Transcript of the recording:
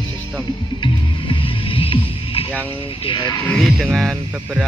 System yang dihadiri dengan beberapa.